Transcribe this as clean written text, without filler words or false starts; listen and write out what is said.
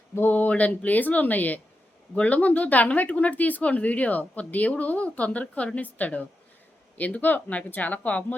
బోల్డన్ని ప్లేసులు ఉన్నాయి. గుళ్ళ ముందు దండం పెట్టుకున్నట్టు తీసుకోండి వీడియో. దేవుడు తొందరగా కరుణిస్తాడు. ఎందుకో నాకు చాలా కోపం.